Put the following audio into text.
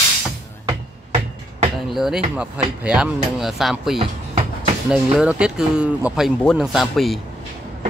ហើយលើនេះ25និង32នៅលើនោះទៀតគឺ29និង32។